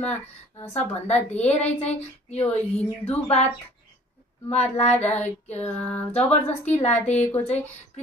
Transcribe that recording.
सबभन्दा धेरै चाहिँ यो हिन्दूवादमा जबरजस्ती लादिएको चाहिँ।